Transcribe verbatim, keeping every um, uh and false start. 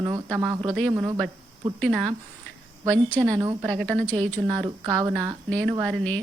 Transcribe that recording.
తమ హృదయమున పుట్టిన వంచనను ప్రకటన చేయుచున్నారు. కావున నేను వారిని.